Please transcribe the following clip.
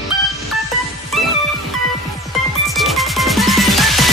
(no speech)